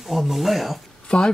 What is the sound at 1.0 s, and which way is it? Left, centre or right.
Speech, left.